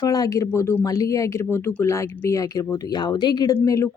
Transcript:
ಆಗಿರ್ಬೋದು, ಮಲ್ಲಿಗೆ ಆಗಿರ್ಬೋದು, ಗುಲಾಬಿ ಆಗಿರ್ಬೋದು, ಯಾವುದೇ ಗಿಡದ ಮೇಲೂ.